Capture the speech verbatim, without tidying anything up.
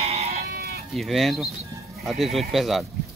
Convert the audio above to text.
E vendo a dezoito pesado.